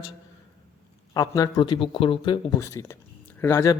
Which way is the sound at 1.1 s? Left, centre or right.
Centre.